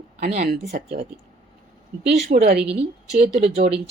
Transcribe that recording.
అని అన్నది సత్యవతి. భీష్ముడు అది విని చేతులు జోడించి.